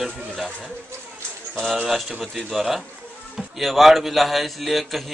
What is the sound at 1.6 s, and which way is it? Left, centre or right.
Speech, centre.